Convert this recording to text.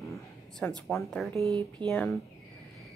Since 1:30 p.m.